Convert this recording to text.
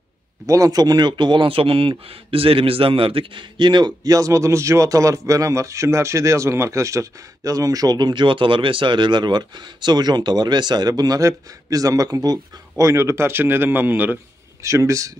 Volant somunu yoktu. Volant somununu biz elimizden verdik. Yine yazmadığımız civatalar falan var. Şimdi her şeyde yazmadım arkadaşlar. Yazmamış olduğum civatalar vesaireler var. Sıvı conta var vesaire. Bunlar hep bizden, bakın bu oynuyordu. Perçinledim ben bunları. Şimdi biz